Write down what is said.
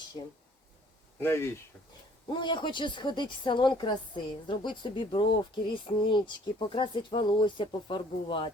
Навіщо? Ну, я хочу сходити в салон краси, зробити собі бровки, ріснички, покрасити волосся, пофарбувати.